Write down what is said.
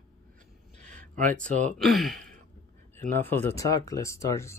Alright, so enough of the talk. Let's start